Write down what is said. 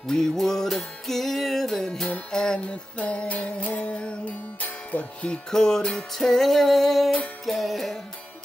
We would have given him anything, but he couldn't take it.